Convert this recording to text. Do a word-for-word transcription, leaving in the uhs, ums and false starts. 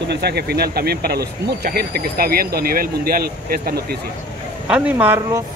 Tu mensaje final también para los mucha gente que está viendo a nivel mundial esta noticia. Animarlos.